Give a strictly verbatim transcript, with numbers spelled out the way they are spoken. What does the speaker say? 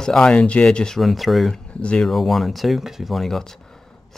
I and J just run through zero, one and two because we've only got